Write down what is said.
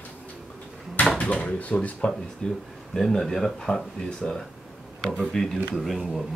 Block already. So this part is due. Then the other part is probably due to ringworm.